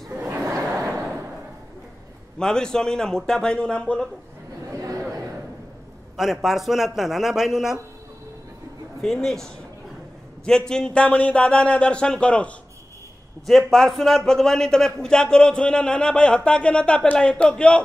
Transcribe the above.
મહાવીર સ્વામીના મોટા ભાઈનું નામ બોલો તો, અને પાર્શ્વનાથના નાના ભાઈનું નામ? ફિનિશ. જે ચિંતામણી દાદાના દર્શન કરો છો, જે પાર્શ્વનાથ ભગવાનની તમે પૂજા કરો છો, એના નાના ભાઈ હતા કે નતા પેલા એ તો કયો.